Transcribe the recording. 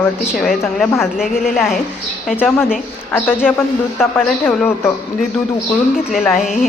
वरती शेवया चांगल्या भाजल्या गेलेल्या आहेत. याच्यामध्ये आता जे आपण दूध तापायला ठेवलं होतं, म्हणजे दूध उकळून घेतलेलं आहे. हे.